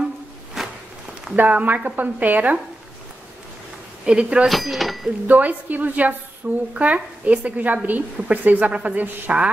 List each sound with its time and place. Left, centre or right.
0.6 s walk: centre
1.3 s a woman's voice: right
4.0 s speech: centre
4.5 s speech: centre
5.2 s a woman's voice: right